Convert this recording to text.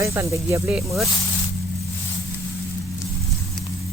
จั่งซั้นก็เหยียบเละหมด